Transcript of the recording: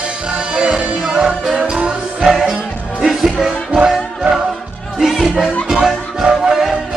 Que yo te busque, y si te encuentro, y si te encuentro, vuelve.